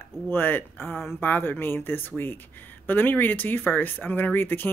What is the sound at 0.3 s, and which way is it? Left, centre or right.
Speech, left.